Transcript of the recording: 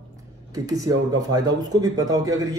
कि किसी और का फ़ायदा, उसको भी पता हो कि अगर ये।